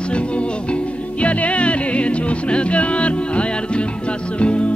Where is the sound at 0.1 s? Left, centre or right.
Left.